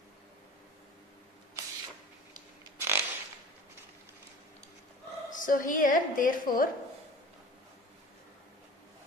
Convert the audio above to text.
So here therefore